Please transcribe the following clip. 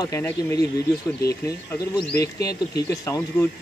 कहना है कि मेरी वीडियोस को देख लें, अगर वो देखते हैं तो ठीक है, साउंड्स गुड।